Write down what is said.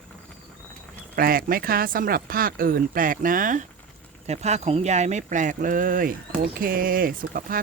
แปลกไหมคะสำหรับภาคอื่นแปลกนะ แต่ภาคของยายไม่แปลกเลย โอเค สุขภาพ